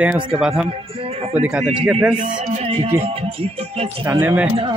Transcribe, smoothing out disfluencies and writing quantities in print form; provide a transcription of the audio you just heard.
हैं, उसके बाद हम आपको दिखाते हैं, ठीक है फ्रेंड्स। ठीक है, सामने में।